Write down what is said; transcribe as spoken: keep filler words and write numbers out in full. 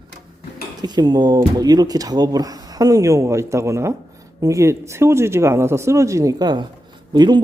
특히 뭐, 뭐 이렇게 작업을 하는 경우가 있다거나 이게 세워지지가 않아서 쓰러지니까 뭐 이런.